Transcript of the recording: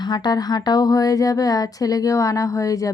হাঁটার হাঁটাও হয়ে যাবে আর ছেলেকেও আনা হয়ে যাবে।